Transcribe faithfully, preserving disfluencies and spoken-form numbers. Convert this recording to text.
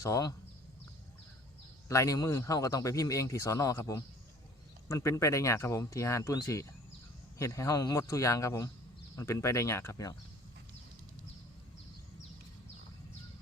สอง ลายนิ้วมือเฮาก็ต้องไปพิมพ์เองที่สอนอครับผม มันเป็นไปได้ยากครับผมที่ฮ้านปืนสิ เฮ็ดให้เฮาหมดทุกอย่างครับผม มันเป็นไปได้ยากครับพี่น้อง